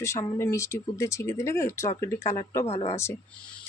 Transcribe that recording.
সামান্য মিষ্টি উপর দিয়ে ছিটিয়ে দিলে তরকারির কালারটাও ভালো আসে।